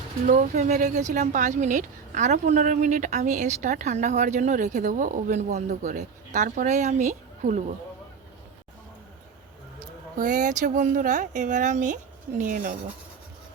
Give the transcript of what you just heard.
লো ফ্লেমে রেখেছিলাম 5 মিনিট, আরও 15 মিনিট আমি এসটা ঠান্ডা হওয়ার জন্য রেখে দেবো ওভেন বন্ধ করে, তারপরেই আমি খুলব। হয়ে গেছে বন্ধুরা, এবার আমি নিয়ে নেব।